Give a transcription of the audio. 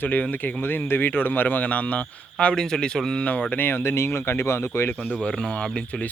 சொல்லி வந்து கேட்கும்போது, இந்த வீட்டோட மருமகன் நான் தான் அப்படின்னு சொல்லி சொன்ன உடனே வந்து நீங்களும் கண்டிப்பாக வந்து கோயிலுக்கு வந்து வரணும் அப்படின்னு சொல்லி.